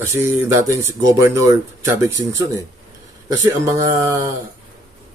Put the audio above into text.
Si dating Governor Chavit Singson eh. Kasi ang mga